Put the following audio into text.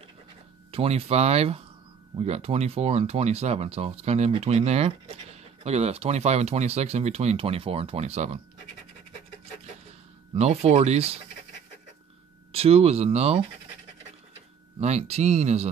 25, we got 24 and 27, so it's kind of in between there. Look at this, 25 and 26 in between 24 and 27. No 40s. 2 is a no. 19 is a